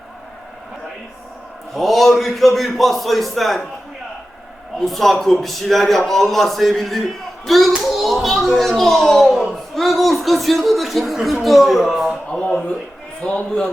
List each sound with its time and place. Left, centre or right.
1.7 s a man's voice: centre
4.8 s a man's voice: centre
7.4 s hands: centre
7.9 s a child's voice: centre
12.3 s a sound: left
13.2 s a man's voice: left